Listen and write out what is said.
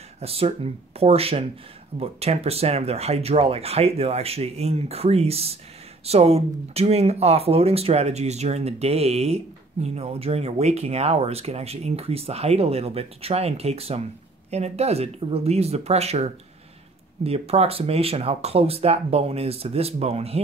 A certain portion, about 10% of their hydraulic height, they'll actually increase. So doing offloading strategies during the day, you know, during your waking hours, can actually increase the height a little bit to try and take some, and it does, it relieves the pressure, the approximation, how close that bone is to this bone here.